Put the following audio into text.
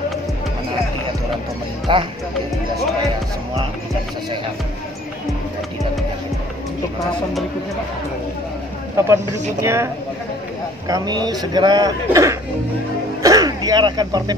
Menaati aturan pemerintah ya, supaya semua kita bisa sehat dan tidak penyakit. Untuk tahapan berikutnya, Pak. Tahapan berikutnya kami segera diarahkan partai.